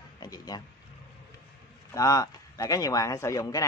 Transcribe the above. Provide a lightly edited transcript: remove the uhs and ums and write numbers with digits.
Anh chị nha. Đó là các nhiều bạn hãy sử dụng cái này.